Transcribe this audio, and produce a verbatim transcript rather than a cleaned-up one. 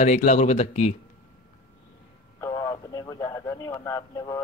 एक लाख रुपए तक की। तो अपने को ज़्यादा नहीं होना, अपने को।